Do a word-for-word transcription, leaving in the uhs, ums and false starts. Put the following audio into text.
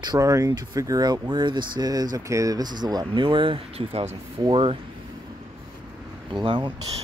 Trying to figure out where this is. Okay, this is a lot newer, two thousand four. Blount.